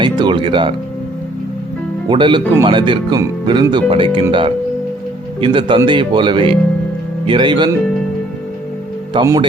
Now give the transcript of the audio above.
அணைத்துக் கொள்கிறார். உடலுக்கும் மனதிற்கும் விருந்து படைக்கின்றார். இந்த தந்தையைப் போலவே இறைவன் தம்முடைய